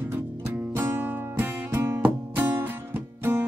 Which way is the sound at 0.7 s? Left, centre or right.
Right.